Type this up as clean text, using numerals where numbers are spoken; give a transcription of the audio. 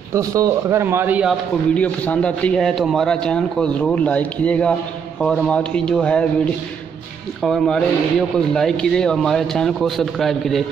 दोस्तों, अगर हमारी आपको वीडियो पसंद आती है तो हमारा चैनल को ज़रूर लाइक कीजिएगा और हमारी जो है वीडियो और हमारे वीडियो को लाइक कीजिए और हमारे चैनल को सब्सक्राइब कीजिए।